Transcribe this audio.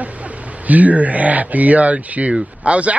You're happy, aren't you? I was